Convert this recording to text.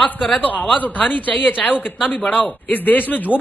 कर रहा है तो आवाज उठानी चाहिए, चाहे वो कितना भी बड़ा हो। इस देश में जो।